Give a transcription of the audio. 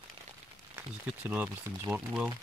It's good to know everything's working well.